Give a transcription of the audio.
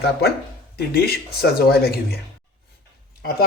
आता आपण ती डिश सजवायला घेऊया. आता.